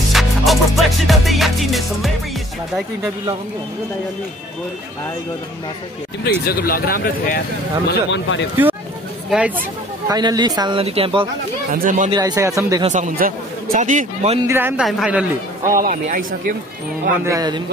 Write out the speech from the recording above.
A reflection of the emptiness, hilarious. दाइको interview लगाउँ कि भनेको दाइ अलि हाई गरिराख्नु भएको छ। तिम्रो हिजोको भ्लग राम्रो थियो यार, मलाई मन पर्यो। त्यो गाइज फाइनल्ली सालनदी टेम्पल हामी चाहिँ मन्दिर आइसकेका छौँ, देख्न सक्नुहुन्छ। साथी मन्दिर आयौँ त हामी फाइनल्ली। अब हामी आइसक्यौँ, मन्दिर आइहाल्यौँ।